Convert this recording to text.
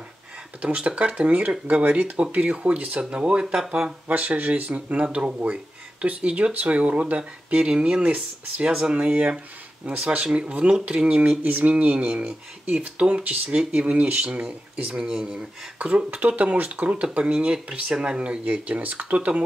Потому что карта Мир говорит о переходе с одного этапа вашей жизни на другой. То есть идет своего рода перемены, связанные с вашими внутренними изменениями и в том числе и внешними изменениями. Кто-то может круто поменять профессиональную деятельность, кто-то